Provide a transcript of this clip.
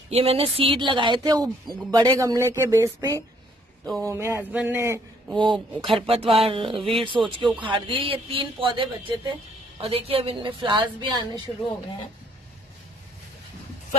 ये मैंने सीड लगाए थे वो बड़े गमले के बेस पे, तो मेरे हस्बैंड ने वो खरपतवार वीड सोच के उखाड़ दिए। ये 3 पौधे बचे थे और देखिए अब इनमें फ्लावर्स भी आने शुरू हो गए हैं।